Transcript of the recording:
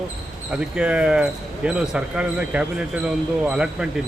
ಅದಕ್ಕೆ ಏನು ಸರ್ಕಾರದಿಂದ ಕ್ಯಾಬಿನೆಟಲ್ಲಿ ಒಂದು ಅಲಾಟ್ಮೆಂಟ್ ಇಲ್ಲ.